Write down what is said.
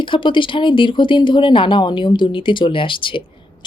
শিক্ষা প্রতিষ্ঠানে দীর্ঘদিন ধরে নানা অনিয়ম দুর্নীতি চলে আসছে।